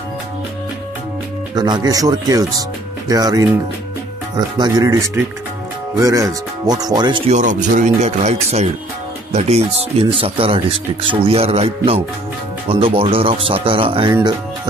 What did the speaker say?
The Nageshwar caves, they are in Ratnagiri district, whereas what forest you are observing at right side, that is in Satara district. So we are right now on the border of Satara and